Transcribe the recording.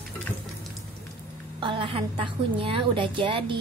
Olahan tahunya udah jadi.